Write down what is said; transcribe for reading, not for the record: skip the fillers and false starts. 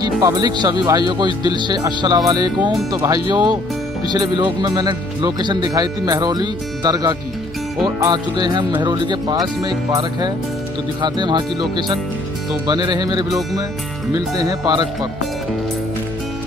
Public सभी भाइयों को इस दिल से अस्सलाम वालेकुम। तो भाइयों, पिछले ब्लॉग में मैंने लोकेशन दिखाई थी मेहरौली दरगाह की, और आ चुके हैं मेहरौली के पास में एक पार्क है, तो दिखाते हैं वहाँ की लोकेशन। तो बने रहे मेरे ब्लॉग में, मिलते हैं पार्क पर।